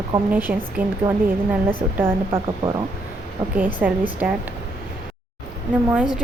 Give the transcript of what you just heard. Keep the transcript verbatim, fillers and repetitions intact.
Combination ஸ்கின்க்கு வந்து எது நல்லா சூட் ஆகுதுன்னு பார்க்க போகிறோம். Okay, shall we start? இந்த மாய்ஸ்சரைசிங்.